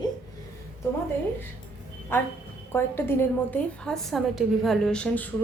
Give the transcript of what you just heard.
তোমাদের আর কয়েকটা দিনের মধ্যেই first summative evaluation শুরু।